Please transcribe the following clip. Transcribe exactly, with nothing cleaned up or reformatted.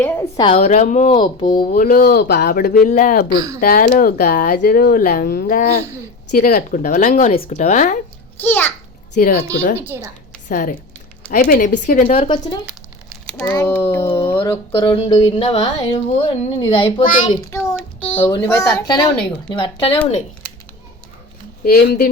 సౌరము, పువ్వులు, పాపడి బిళ్ళ, బుట్టాలు, గాజులు, లంగా. చీర కట్టుకుంటావా? లంగా వేసుకుంటావా? చీర. చీర కట్టుకుంటావా? సరే, అయిపోయినాయి. బిస్కెట్ ఎంతవరకు వచ్చినాయి? ఓ, ఒక్క రెండు తిన్నావా నువ్వు? అన్ని నీది అయిపోతుంది. ఓ, నువ్వైతే అట్లనే ఉన్నాయి. ఇగో, నువ్వు అట్లనే ఉన్నాయి. ఏం?